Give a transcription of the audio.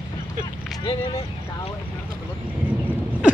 นี่นี่นี่จะเอาไอ้น้ำสับปะรด